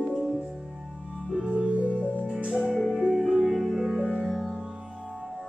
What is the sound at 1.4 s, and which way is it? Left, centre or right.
Keyboard, right.